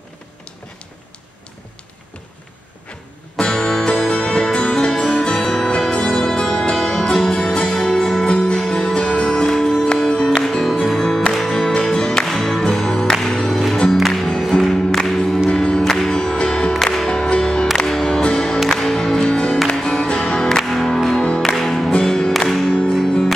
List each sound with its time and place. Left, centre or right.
3.3 s music: centre
20.6 s music: centre